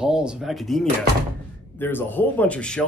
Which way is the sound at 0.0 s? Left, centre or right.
Centre.